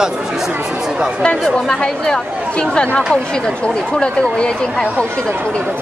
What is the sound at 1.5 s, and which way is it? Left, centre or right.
Speech, centre.